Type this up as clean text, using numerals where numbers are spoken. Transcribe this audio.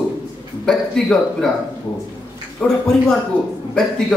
व्यक्तिगत कुरा हो, एउटा परिवारको व्यक्तिगत।